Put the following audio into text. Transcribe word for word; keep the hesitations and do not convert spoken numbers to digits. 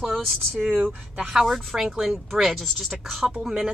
Close to the Howard Frankland Bridge. It's just a couple minutes.